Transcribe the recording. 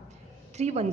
31.